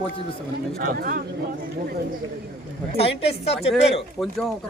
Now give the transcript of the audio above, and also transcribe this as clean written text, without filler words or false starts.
చూపిస్తాం madam. Scientist sir చెప్పారు. కొంచెం ఒక.